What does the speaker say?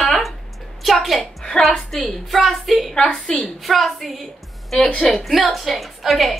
Chocolate. Frosty. Frosty. Frosty. Frosty. Milkshakes. Milkshakes. Okay.